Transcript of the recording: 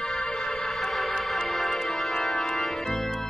(no speech)